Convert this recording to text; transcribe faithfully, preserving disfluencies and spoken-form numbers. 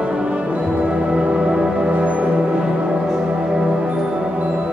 (no speech)